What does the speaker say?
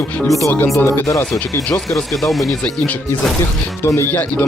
Лютого Гандона Підарасович, який жорстко розкидав мені за інших і за тих, хто не я, і до.